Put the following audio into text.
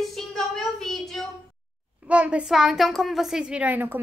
Assistindo ao meu vídeo. Bom, pessoal, então como vocês viram aí no começo